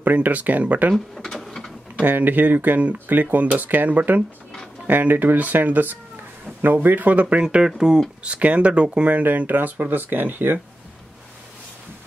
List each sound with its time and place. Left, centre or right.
0.0 s speech: right
0.9 s drawer open or close: centre
2.1 s speech: right
7.4 s speech: centre
8.2 s speech: right
9.1 s speech: right